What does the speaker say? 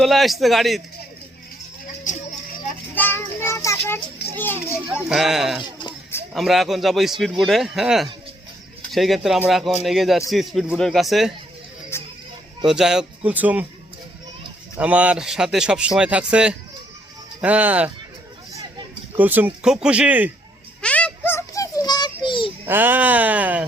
চলে আসছে গাড়ি। হ্যাঁ, আমরা এখন যাব স্পিড বোটে। হ্যাঁ, সেই ক্ষেত্রে আমরা এখন এগিয়ে যাচ্ছি স্পিড বোটের কাছে। তো যাই হোক, কুলসুম আমার সাথে সব সময় থাকছে। হ্যাঁ, কুলসুম খুব খুশি। হ্যাঁ।